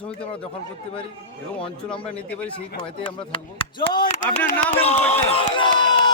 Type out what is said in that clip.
সমিতি আমরা দখল করতে পারি এবং অঞ্চল আমরা নিতে পারি, সেই ক্ষমতাতেই আমরা থাকবো। আপনার নাম এবং পরিচয়।